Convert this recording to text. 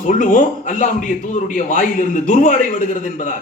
சொல்லுவோம், அல்லாஹ்வுடைய தூதருடைய வாயிலிருந்து துர்வாடை வருகிறது என்பதாக.